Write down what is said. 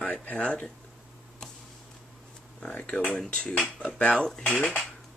iPad. I go into About here.